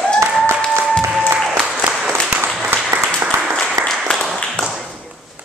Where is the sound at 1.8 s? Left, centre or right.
Right.